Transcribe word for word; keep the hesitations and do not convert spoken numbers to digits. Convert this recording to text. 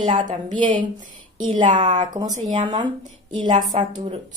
También, y la, ¿cómo se llama? Y la satur,